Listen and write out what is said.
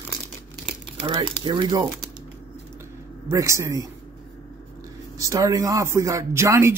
All right, here we go. Brickcity. Starting off, we got Johnny